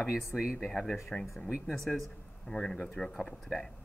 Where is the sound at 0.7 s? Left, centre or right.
Centre.